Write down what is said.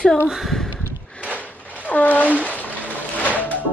So,